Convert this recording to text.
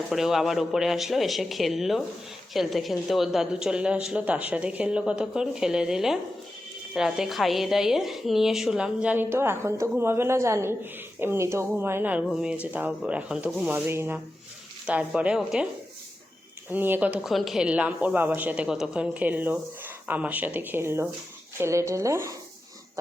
তারপরে ও আবার ওপরে আসলো, এসে খেললো। খেলতে খেলতে ওর দাদু চলে আসলো, তার সাথে খেললো কতক্ষণ, খেলে দিলে রাতে খাইয়ে দাইয়ে নিয়ে শুলাম। জানি তো এখন তো ঘুমাবে না, জানি এমনিতেও ঘুমায় না, আর ঘুমিয়েছে তাও এখন তো ঘুমাবেই না। তারপরে ওকে নিয়ে কতক্ষণ খেললাম, ওর বাবার সাথে কতক্ষণ খেললো, আমার সাথে খেললো, খেলে টেলে।